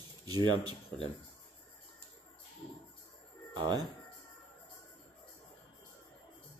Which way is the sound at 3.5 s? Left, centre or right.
Centre.